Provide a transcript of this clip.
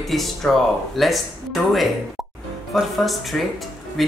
This straw. Let's do it. For the first trick, we